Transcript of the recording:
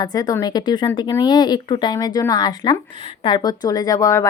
আছে। তো মেয়েকে টিউশন থেকে নিয়ে একটু টাইমের জন্য আসলাম, তারপর চলে যাবো আবার।